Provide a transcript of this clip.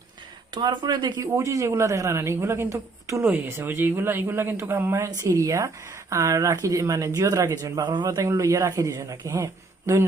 তোমার পরে দেখি ওই যে যেগুলা দেখরা না, এগুলা কিন্তু তুলো হয়ে গেছে। ওই যে এগুলা কিন্তু আম্মায় সিরিয়া আর রাখি, মানে জিওত রাখিছেন, বাকর পাতা এগুলো লইয়া রাখি দিছে নাকি। হ্যাঁ, ধন্য।